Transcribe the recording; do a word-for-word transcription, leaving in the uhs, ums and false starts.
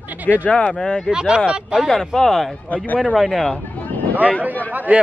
Good job, man. Good job. Oh, you got a five. Oh, you winning right now. Yeah, yeah.